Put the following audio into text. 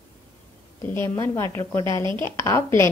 Lemon water को डालेंगे और ब्लेंड।